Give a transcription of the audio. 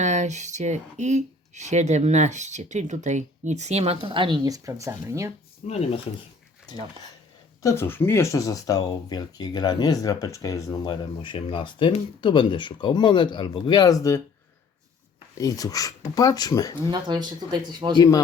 I 17. Czyli tutaj nic nie ma, to ani nie sprawdzamy, nie? No nie ma sensu. Dobra. To cóż, mi jeszcze zostało wielkie granie. Zdrapeczka jest z numerem 18. Tu będę szukał monet albo gwiazdy. I cóż, popatrzmy. No to jeszcze tutaj coś może I